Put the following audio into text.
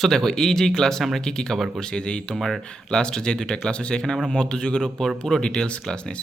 তো দেখো, এই যে ক্লাসে আমরা কী কী কভার করছি, যে এই তোমার লাস্ট যে দুইটা ক্লাস হয়েছে, এখানে আমরা মধ্যযুগের উপর পুরো ডিটেলস ক্লাস নিয়েছি।